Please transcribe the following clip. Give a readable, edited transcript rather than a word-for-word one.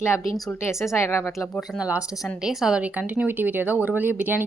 அப்படின்னு சொல்லிட்டு எஸ்எஸ் ஹைதராபாத்தில் போட்டிருந்த last Sunday. So அதோடைய கண்டினியூட்டி வீடியோ தான். ஒரு வழியாக பிரியாணி.